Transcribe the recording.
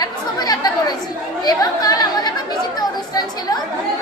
একটা শোভাযাত্রা করেছি এবং কাল আমাদের একটা বিচিত্র অনুষ্ঠান ছিল।